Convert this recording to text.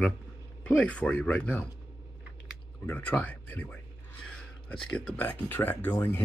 Going to play for you right now. We're going to try anyway. Let's get the backing track going here.